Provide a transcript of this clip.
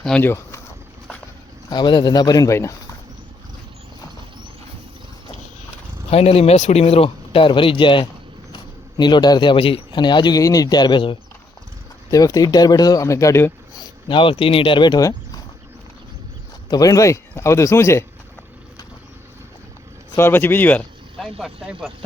આમ જો, આ બધા ધંધા પ્રવીણભાઈના. ફાઇનલી મેસુડી મિત્રો ટાયર ભરી જ જાય, નીલો ટાયર થયા પછી. અને આજુ કે એની જ ટાયર બેસો. તે વખતે એ ટાયર બેઠો હતો, અમે કાઢ્યો ને આ વખતે એની ટાયર બેઠો હે. તો પ્રવીણભાઈ, આ બધું શું છે? સવાર પછી બીજી વાર. Time pass, time pass.